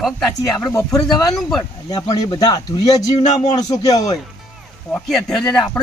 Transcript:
તાચી આપણે બપોરે જવાનું પણ. એટલે પણ એ બધા અધુરિયા જીવના માણસો ક્યાં હોય? ઓકે, અત્યારે આપણે.